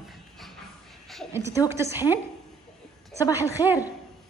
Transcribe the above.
انت توك تصحين؟ صباح الخير.